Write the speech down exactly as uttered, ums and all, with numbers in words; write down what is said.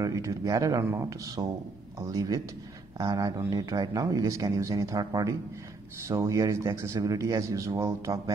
It will be added or not, so I'll leave it and I don't need right now. You guys can use any third party. So here is the accessibility as usual, talkback.